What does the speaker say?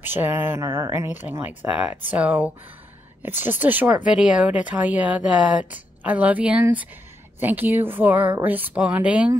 Or anything like that. So it's just a short video to tell you that I love yinz. Thank you for responding.